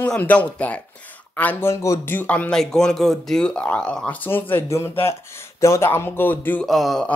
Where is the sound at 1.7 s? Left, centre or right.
Left.